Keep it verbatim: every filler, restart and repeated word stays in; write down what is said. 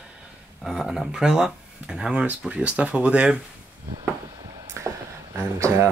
Uh, an umbrella and hangers, put your stuff over there. And uh,